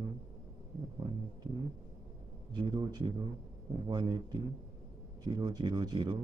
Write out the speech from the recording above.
180 0 0 180 0 0 0.